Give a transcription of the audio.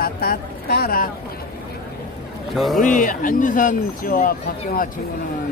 따따라. 우리 안유선 씨와 박경화 친구는.